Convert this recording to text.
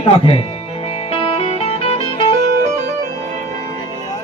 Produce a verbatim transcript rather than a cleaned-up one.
નાખે.